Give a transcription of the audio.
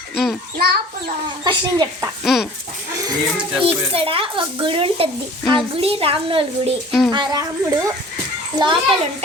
లోపల ఫస్ట్ నేను చెప్తా. ఇక్కడ ఒక గుడి ఉంటుంది. ఆ గుడి రాముల గుడి. ఆ రాముడు లోపల.